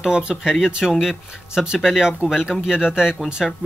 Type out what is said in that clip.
तो आप सब खैरियत से होंगे। सबसे पहले आपको welcome किया जाता है कॉन्सेप्ट।